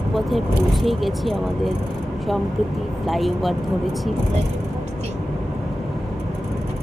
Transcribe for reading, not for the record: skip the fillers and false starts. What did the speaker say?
পথে পৌঁছেই গেছি, আমাদের সম্প্রতি ফ্লাইওভার ধরেছি। উঠতি।